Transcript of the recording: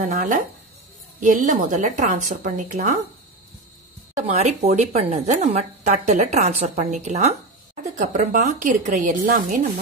அதனால எள்ளை முதல்ல டிரான்ஸ்ஃபர் பண்ணிக்கலாம். இந்த மாதிரி பொடி பண்ணதை நம்ம தட்டுல டிரான்ஸ்ஃபர் பண்ணிக்கலாம். அதுக்கப்புறம் பாக்கி இருக்கிற எல்லாமே நம்ம